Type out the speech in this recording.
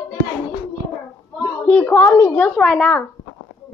He called me just right now.